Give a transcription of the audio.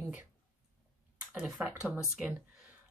An effect on my skin.